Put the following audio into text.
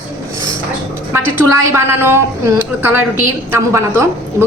মাটির চুলায় বানানো কালাই রুটি আম্মু বানাতো এবং।